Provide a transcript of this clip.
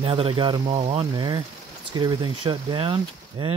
Now that I got them all on there, let's get everything shut down and